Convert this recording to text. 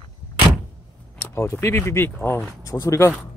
저 삐비비비, 저 소리가.